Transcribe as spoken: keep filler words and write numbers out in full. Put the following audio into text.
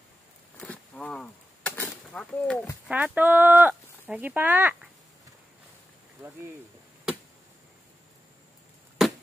Nah, satu. Satu. Lagi, Pak. Lagi.